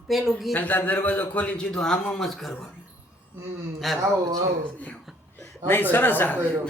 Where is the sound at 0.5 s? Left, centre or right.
Left; by 2.5 s centre.